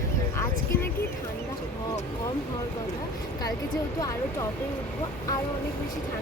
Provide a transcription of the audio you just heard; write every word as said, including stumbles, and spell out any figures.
আজকে নাকি ঠান্ডা কম হওয়ার কথা, কালকে যেহেতু আরও টপে উঠবো, আরও অনেক বেশি ঠান্ডা।